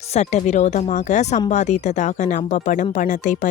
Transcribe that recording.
சட்டவிரோதமாக சம்பாதித்ததாக நம்பப்படும் பணத்தை